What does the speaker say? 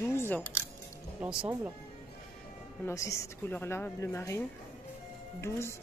12 l'ensemble. On a aussi cette couleur là, bleu marine, 12.